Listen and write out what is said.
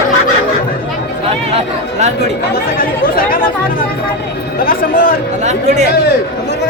Last जोडी. बसा खाली. हो, सरका मावशी. बघा समोर. लास्ट जोडी. समोर बघा.